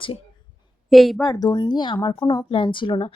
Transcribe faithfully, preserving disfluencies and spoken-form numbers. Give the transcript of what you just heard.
এইবার দোল নিয়ে আমার কোনো প্ল্যান ছিল না।